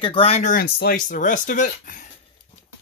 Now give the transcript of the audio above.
Take a grinder and slice the rest of it.